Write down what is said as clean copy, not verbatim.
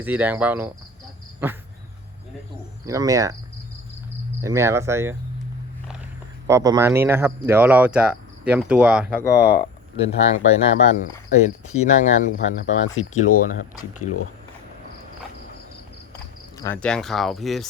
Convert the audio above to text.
สีแดงเบ้าหนู อยู่ในตู้ นี่น้ำแม่ เห็นแม่เราใส่อยู่ ก็ประมาณนี้นะครับ เดี๋ยวเราจะเตรียมตัวแล้วก็เดินทางไปหน้าบ้าน เอ้ยที่หน้างานลุงพันธ์นะประมาณ10กิโลนะครับ10กิโลแจ้งข่าวพี่